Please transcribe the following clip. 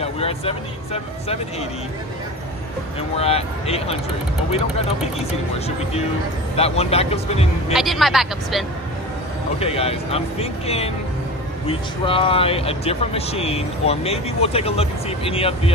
Yeah, we're at 780, and we're at 800. But we don't got no piggies anymore. Should we do that one backup spin? And I did my backup spin. Okay, guys, I'm thinking we try a different machine, or maybe we'll take a look and see if any of the